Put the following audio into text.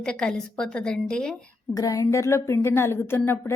అయితే కలిసిపోతుందండి. గ్రైండర్లో పిండి నలుగుతున్నప్పుడే.